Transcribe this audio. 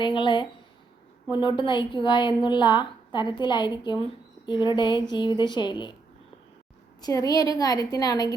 കാര്യങ്ങൾ മുന്നോട്ട് നയിക്കുക എന്നുള്ള തരത്തിലായിരിക്കും ഇവരുടെ ജീവിതശൈലി. ചെറിയൊരു കാര്യത്തിനാണെങ്കിൽ.